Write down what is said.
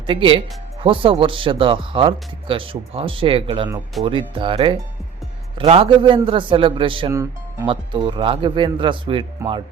ಜೊತೆಗೆ ಹೊಸ ವರ್ಷದ ಹಾರ್ದಿಕ ಶುಭಾಶಯಗಳನ್ನು ಕೋರಿದ್ದಾರೆ ರಾಘವೇಂದ್ರ ಸೆಲೆಬ್ರೇಷನ್ ಮತ್ತು ರಾಘವೇಂದ್ರ ಸ್ವೀಟ್ ಮಾರ್ಟ್.